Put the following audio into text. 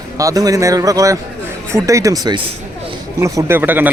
അതും കഴിഞ്ഞ് നേരെ ഇവിടെ കുറേ food items guys. നമ്മൾ ഫുഡ് എവിടെ കണ്ടാലും.